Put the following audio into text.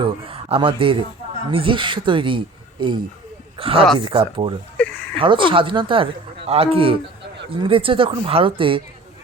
আমাদের নিজস্ব তৈরি এই খাদির কাপড়। ভারত স্বাধীনতার আগে ইংরেজরা যখন ভারতে।